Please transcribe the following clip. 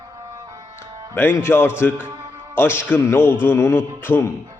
Ben ki artık aşkın ne olduğunu unuttum.